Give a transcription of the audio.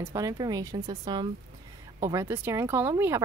Spot information system. Over at the steering column, we have